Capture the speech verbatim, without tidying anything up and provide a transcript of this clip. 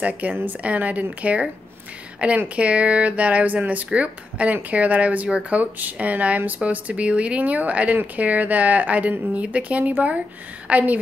Seconds, and I didn't care. I didn't care that I was in this group. I didn't care that I was your coach and I'm supposed to be leading you. I didn't care that I didn't need the candy bar. I didn't even